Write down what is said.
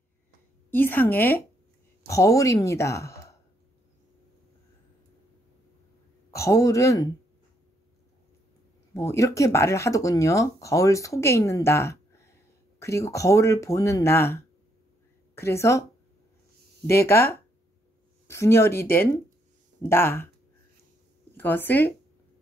이상의 거울입니다. 거울은 뭐 이렇게 말을 하더군요. 거울 속에 있는 나, 그리고 거울을 보는 나. 그래서 내가 분열이 된 나, 이것을